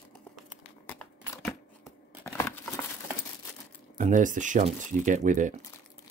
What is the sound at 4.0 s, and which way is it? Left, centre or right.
Speech, right.